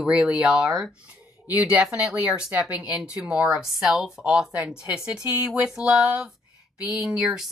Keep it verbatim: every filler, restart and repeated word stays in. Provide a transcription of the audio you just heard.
Really are. You definitely are stepping into more of self-authenticity with love, being yourself.